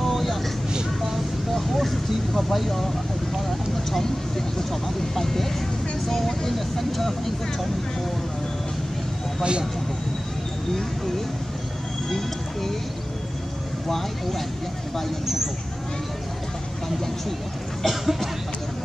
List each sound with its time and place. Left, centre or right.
0.0 s vehicle: centre
0.8 s a sound: centre
4.0 s speech: centre
9.4 s speech: right
12.1 s speech: centre
13.8 s speech: centre
17.8 s speech: centre